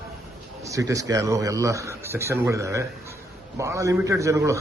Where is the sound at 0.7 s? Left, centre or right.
Centre.